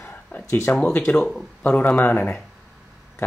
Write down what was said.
Chỉ trong mỗi cái chế độ panorama này này.